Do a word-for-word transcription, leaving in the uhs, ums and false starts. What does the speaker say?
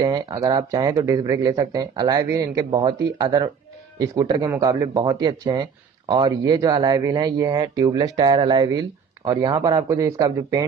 हैं। अगर आप चाहें तो डिस्क ब्रेक ले सकते हैं। अलाय व्हील इनके बहुत ही अदर स्कूटर के मुकाबले बहुत ही अच्छे हैं। और ये जो अलाय व्हील है ये है tubeless tyre alloy wheel. और यहाँ पर आपको जो इसका जो पेंट।